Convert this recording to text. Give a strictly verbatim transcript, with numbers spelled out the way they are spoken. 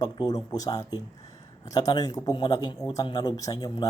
Pagtulong po sa akin. At tatanawin ko pong malaking utang na loob sa inyong lahat.